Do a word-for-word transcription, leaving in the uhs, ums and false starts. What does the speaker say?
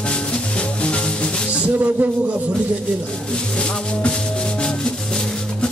Seba ko ko ka foli kɛ e la.